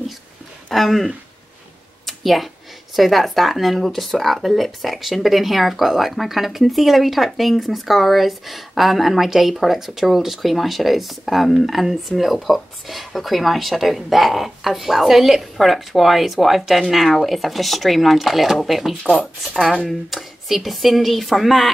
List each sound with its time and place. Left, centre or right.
0.7 s speech: centre
2.0 s a sound: centre
3.0 s speech: centre